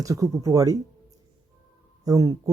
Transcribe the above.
খুব উপকারী এবং।